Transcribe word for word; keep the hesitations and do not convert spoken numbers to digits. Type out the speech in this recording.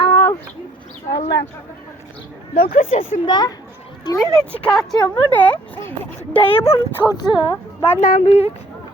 Al. Allah'ım. dokuz yaşında. Dilini çıkartıyor, bu ne? Dayımın çocuğu. Benden büyük.